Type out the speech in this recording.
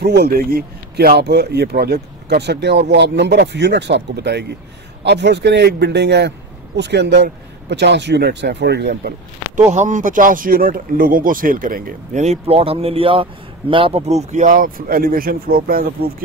Approval देगी कि आप ये प्रोजेक्ट कर सकते हैं और वो आप number of units आपको बताएगी। अब फर्ज करें एक बिल्डिंग है, उसके अंदर 50 यूनिट्स हैं फॉर एग्जांपल, तो हम 50 यूनिट लोगों को सेल करेंगे। यानी प्लॉट हमने लिया, मैप अप्रूव किया, elevation floor plan approve किया।